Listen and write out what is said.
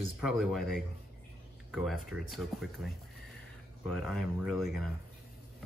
Is probably why they go after it so quickly. But I am really gonna